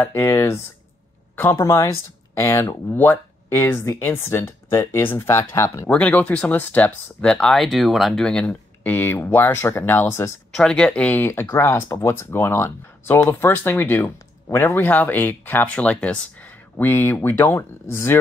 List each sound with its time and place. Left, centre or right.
0.0 s speech: left
1.3 s speech: left
1.6 s speech: left
5.9 s speech: centre
8.3 s speech: centre; by 10.3 s left
10.5 s speech: centre
11.1 s speech: left